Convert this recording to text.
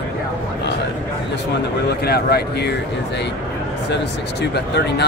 This one that we're looking at right here is a 7.62 by 39.